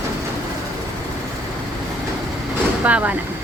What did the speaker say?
പാവാന.